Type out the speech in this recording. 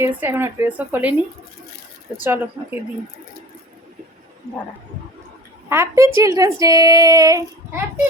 এসে এখনো ড্রেসও খোলেনি। তো চলো ওকে দিই, দাঁড়া। Happy children's day. Happy.